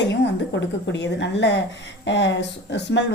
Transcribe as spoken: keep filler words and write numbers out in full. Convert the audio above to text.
வந்து கொடுக்கக்கூடியது, நல்ல ஸ்மெல்.